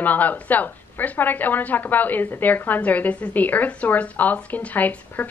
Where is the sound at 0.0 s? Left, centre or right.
Left.